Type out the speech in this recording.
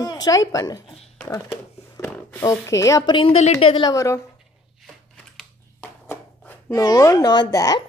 Try பண்ணு. Okay, அப்புறம் இந்த லிட் எதில் வரும்? No, not that.